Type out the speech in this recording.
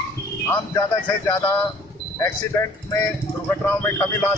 हम ज़्यादा से ज़्यादा एक्सीडेंट में, दुर्घटनाओं में कमी ला।